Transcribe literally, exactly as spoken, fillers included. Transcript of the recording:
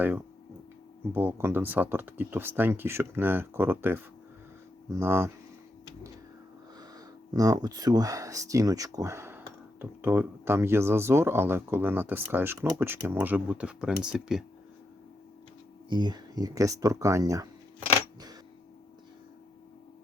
Бо конденсатор такий товстенький, щоб не коротив на, на оцю стіночку. Тобто там є зазор, але коли натискаєш кнопочки, може бути, в принципі, і якесь торкання.